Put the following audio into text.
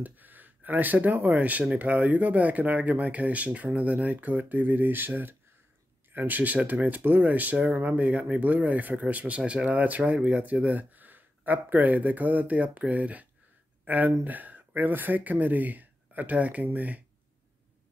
And I said, don't worry, Sidney Powell, you go back and argue my case in front of the Night Court DVD set. And she said to me, it's Blu-ray, sir. Remember, you got me Blu-ray for Christmas. I said, oh, that's right. We got you the upgrade. They call it the upgrade. And we have a fake committee attacking me.